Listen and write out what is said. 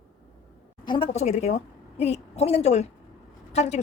다른 방법도 소개해드릴게요. 여기 홈 있는 쪽을 칼을 찌를.